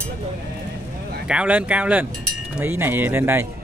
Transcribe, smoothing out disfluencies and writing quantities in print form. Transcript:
Cao lên, cao lên. Mí này lên đây.